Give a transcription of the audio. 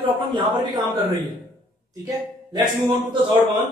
Problem यहां पर भी काम कर रही है, ठीक है। Let's move on to the third one.